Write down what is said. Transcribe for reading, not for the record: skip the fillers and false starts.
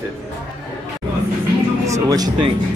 So what you think?